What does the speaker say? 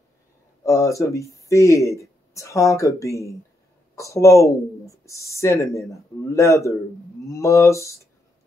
It's going to be fig, tonka bean, clove, cinnamon, leather, musk,